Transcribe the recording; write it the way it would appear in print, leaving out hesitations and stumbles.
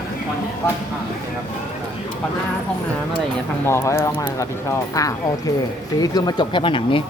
ครับ เพราะหน้าห้องน้ำอะไรอย่างเงี้ยทางมอเขาจะต้องมารับผิดชอบ โอเค สีคือมาจบแค่ผนังนี้